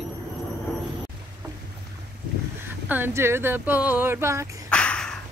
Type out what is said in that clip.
Under the boardwalk.